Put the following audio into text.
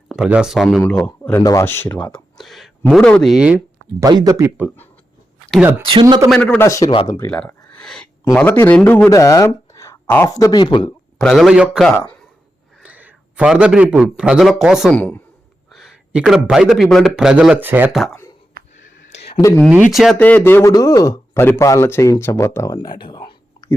ప్రజాస్వామ్యంలో రెండవ ఆశీర్వాదం. మూడవది by the people. ఇది అత్యున్నతమైనటువంటి ఆశీర్వాదం ప్రియులారా. మొదటి రెండు కూడా of the people, ప్రజల యొక్క, for the people, ప్రజల కోసము. ఇక్కడ by the people అంటే ప్రజల చేత, అంటే నీ చేతే దేవుడు పరిపాలన చేయించబోతా ఉన్నాడు.